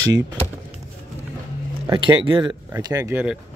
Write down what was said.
Cheap. I can't get it. I can't get it.